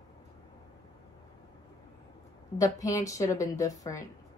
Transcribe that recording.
The pants should have been different.